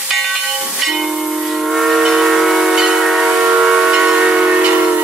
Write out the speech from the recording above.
(no speech)